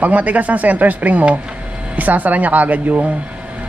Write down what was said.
Pag matigas ang center spring mo, isasara niya kagad yung